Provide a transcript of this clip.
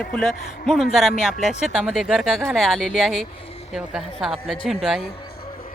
फुलं, म्हणून जरा मी आपल्या शेतामध्ये गरका घालाय आलेली आहे. हे बघा, असा आपला झेंडू आहे.